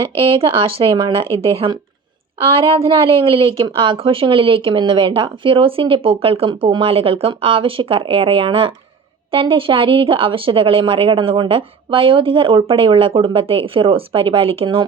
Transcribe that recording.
ഏക ആശ്രയമാണ് ഇദ്ദേഹം. ആരാധനാലയങ്ങളിലേക്കും ആഘോഷങ്ങളിലേക്കുമെന്നു വേണ്ട ഫിറോസിന്റെ പൂക്കൾക്കും പൂമാലകൾക്കും ആവശ്യക്കാർ ഏറെയാണ്. തന്റെ ശാരീരിക അവശതകളെ മറികടന്നുകൊണ്ട് വയോധികർ ഉൾപ്പെടെയുള്ള കുടുംബത്തെ ഫിറോസ് പരിപാലിക്കുന്നു.